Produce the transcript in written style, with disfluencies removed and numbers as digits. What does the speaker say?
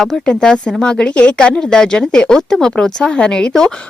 Robert ಅಂತ ಸಿನಿಮಾಗಳಿಗೆ ಕನ್ನಡದ ಜನತೆ ಉತ್ತಮ ಪ್ರೋತ್ಸಾಹ ನೀಡಿದ್ದು.